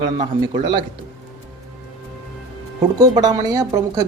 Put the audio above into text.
ಹಮ್ಮಿಕೊಳ್ಳಲಾಗಿತ್ತು. ಹುಡ್ಕೋ ಬಡಾವಣೆಯ ಪ್ರಮುಖ.